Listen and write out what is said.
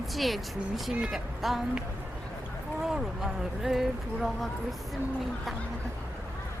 정치의 중심이었던 포로 로마노를 보러 가고 있습니다.